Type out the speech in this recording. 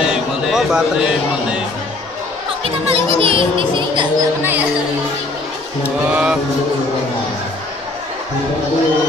Oh, baterai. Kok kita malingnya di sini nggak kena ya? Oh.